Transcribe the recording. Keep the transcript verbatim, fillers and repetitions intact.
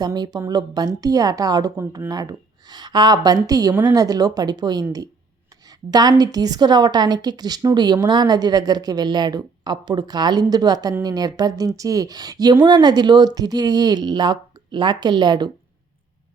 సమీపంలో బంతి ఆట ఆడుకుంటున్నాడు. ఆ బంతి యమున నదిలో పడిపోయింది. దాన్ని తీసుకురావటానికి కృష్ణుడు యమునా నది దగ్గరికి వెళ్ళాడు. అప్పుడు కాళిందుడు అతన్ని నిర్బంధించి యమున నదిలో తిరిగి లా లాక్కెళ్ళాడు.